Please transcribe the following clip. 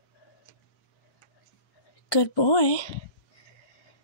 Good boy.